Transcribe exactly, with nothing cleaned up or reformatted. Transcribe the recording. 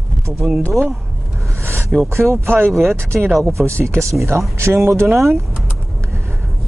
부분도 요 큐 파이브의 특징이라고 볼 수 있겠습니다. 주행 모드는